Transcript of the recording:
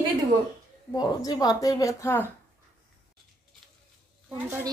দিব। বড় যে বাতের ব্যথা। ফোনটা।